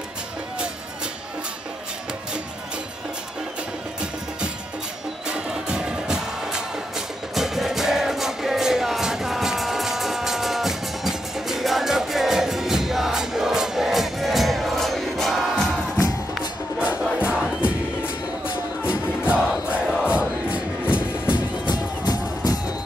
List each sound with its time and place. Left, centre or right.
5.3 s music: centre
16.8 s music: centre
18.9 s music: centre
21.6 s music: left